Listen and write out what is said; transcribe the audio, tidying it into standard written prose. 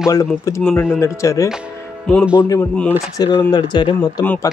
பாலில் 33 ரன் வந்து அடித்தார். 3 பவுண்டரி மற்றும் 3 சிக்ஸர்கள் வந்து அடித்தார். மொத்தமாக